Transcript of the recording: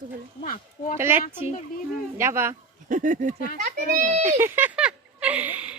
চলে যাচ্ছি, যাবা।